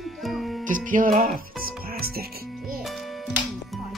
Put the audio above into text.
Just peel it off. It's plastic. Yeah.